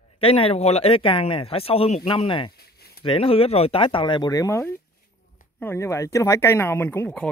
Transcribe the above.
Cây này phục hồi là ê càng nè, phải sau hơn một năm nè. Rễ nó hư hết rồi, tái tạo lại bộ rễ mới. Nó là như vậy chứ không phải cây nào mình cũng phục hồi.